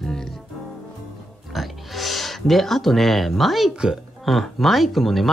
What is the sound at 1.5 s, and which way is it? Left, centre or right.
Speech, centre.